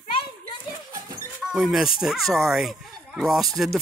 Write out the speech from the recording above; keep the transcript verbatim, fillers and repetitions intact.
We missed it. Sorry. Ross did the